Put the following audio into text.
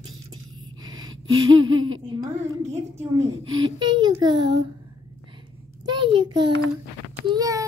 Say, Mom, give it to me. There you go. There you go. Yay.